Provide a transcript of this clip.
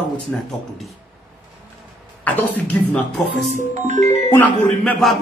Wetin I talk today. I don still give una prophecy. Una go remember.